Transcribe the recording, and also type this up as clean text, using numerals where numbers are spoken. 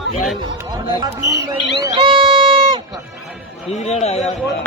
ही रेड़ा यार।